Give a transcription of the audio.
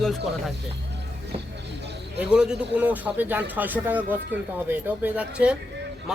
করা থাকবে। এগুলো যদি কোনো শপে যান 600 টাকা গজ কিনতে হবে, এটাও পেয়ে যাচ্ছেন।